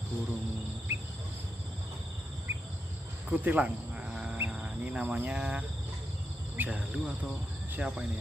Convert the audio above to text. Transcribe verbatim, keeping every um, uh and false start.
Burung kutilang. Nah, ini namanya jalu atau siapa ini?